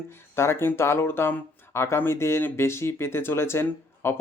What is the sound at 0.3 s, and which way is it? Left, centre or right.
Speech, left.